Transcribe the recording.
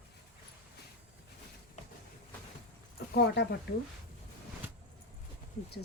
Quota పట్టు.